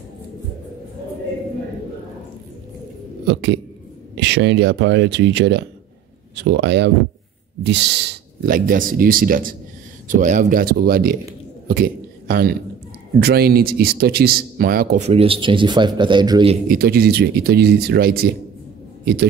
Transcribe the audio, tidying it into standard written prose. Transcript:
Okay, showing they are parallel to each other. So I have this like that. Do you see that? So I have that over there. Okay, and drawing it, it touches my arc of radius 25 that I draw here. It touches it here. It touches it right here. It touches.